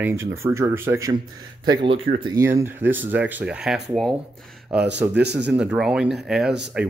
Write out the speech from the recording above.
Range in the refrigerator section. Take a look here at the end. This is actually a half wall. So this is in the drawing as a